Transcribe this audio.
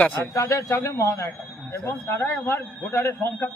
তাদের সঙ্গে মহানায়ক এবং তারাই আমার ভোটারের সংখ্যা।